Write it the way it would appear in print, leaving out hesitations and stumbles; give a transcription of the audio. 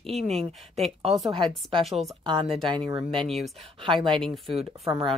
Evening, they also had specials on the dining room menus highlighting food from around